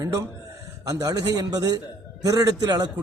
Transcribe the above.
வேண்டும். அந்த அழுகை என்பது பிறரிடத்தில் அழக்கூடிய.